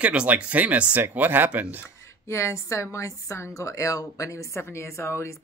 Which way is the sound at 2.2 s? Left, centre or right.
Left.